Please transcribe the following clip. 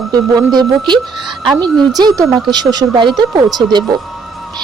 বোন দেবকী, আমি নিজেই তোমাকে শ্বশুর বাড়িতে পৌঁছে দেব।